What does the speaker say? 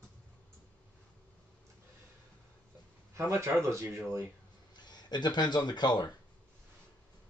How much are those usually? It depends on the color.